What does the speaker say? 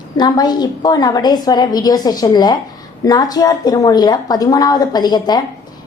நம்ம இப்போ நவடேஸ்வர வீடியோ செஷனில் நாச்சியார் திருமொழியில் 13வது பதிகத்தை